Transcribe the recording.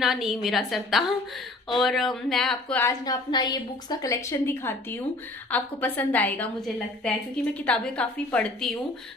नहीं मेरा सरता। और मैं आपको आज ना अपना ये बुक्स का कलेक्शन दिखाती हूँ, आपको पसंद आएगा मुझे लगता है, क्योंकि मैं किताबें काफ़ी पढ़ती हूँ।